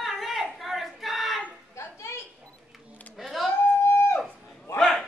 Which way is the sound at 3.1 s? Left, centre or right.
Centre.